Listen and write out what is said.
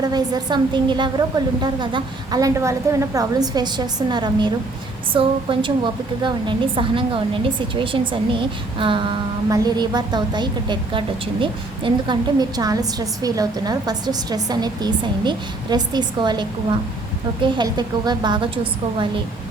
Supervisor something ఇలా ఎవరో ఒకళ్ళు ఉంటారు కదా, అలాంటి వాళ్ళతో ఏమైనా ప్రాబ్లమ్స్ ఫేస్ చేస్తున్నారా మీరు? సో కొంచెం ఓపికగా ఉండండి, సహనంగా ఉండండి. సిచ్యువేషన్స్ అన్నీ మళ్ళీ రీబర్త్ అవుతాయి. ఇక్కడ డెత్ కార్డ్ వచ్చింది, ఎందుకంటే మీరు చాలా స్ట్రెస్ ఫీల్ అవుతున్నారు. ఫస్ట్ స్ట్రెస్ అనేది తీసేయండి, రెస్ట్ తీసుకోవాలి ఎక్కువ. ఓకే, హెల్త్ ఎక్కువగా బాగా చూసుకోవాలి.